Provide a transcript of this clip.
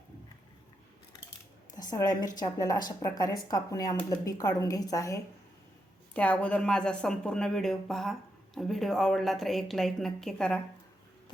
तर सगळ्या मिरच्या आपल्याला अशा प्रकारेच कापून यामधलं बी काढून घ्यायचं आहे. त्या अगोदर माझा संपूर्ण व्हिडिओ पहा. व्हिडिओ आवडला तर एक लाईक नक्की करा.